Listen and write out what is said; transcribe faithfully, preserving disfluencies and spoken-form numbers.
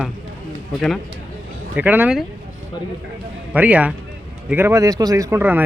ఓకేనా? ఎక్కడన్నా మీది? పరిగా. వికారాబాద్ వేసుకొస్తే తీసుకుంటారా?